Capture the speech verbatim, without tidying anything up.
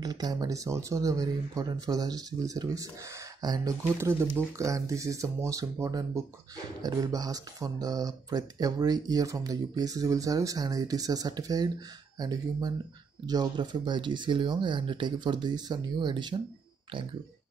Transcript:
Climate is also the very important for the civil service. And go through the book, and this is the most important book that will be asked from the every year from the U P S C civil service, and it is a certified and human geography by G C Leong, and take it for this a new edition. Thank you.